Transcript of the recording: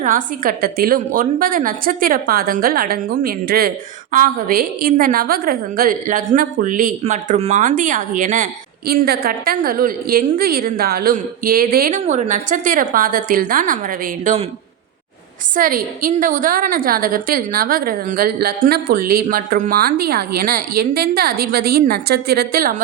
ராசி கட்டத்திலும் 9 நட்சத்திர பாதங்கள் அடங்கும் என்று. ஆகவே இந்த நவகிரகங்கள் லக்ன புள்ளி மற்றும் மாந்தி ஆகியன இந்த கட்டங்களுள் எங்கு இருந்தாலும் ஏதேனும் ஒரு நட்சத்திர பாதத்தில்தான் அமர வேண்டும். சரி, இந்த உதாரண ஜாதகத்தில் நவகிரகங்கள், லக்ன புள்ளி மற்றும் மாந்தி ஆகியன எந்தெந்த அதிபதியின் நட்சத்திரத்தில்